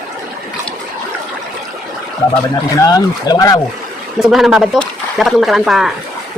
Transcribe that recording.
Bababad natin siya ng 2 araw. Nasobrahan ng babad to. Dapat nung nakaraan pa.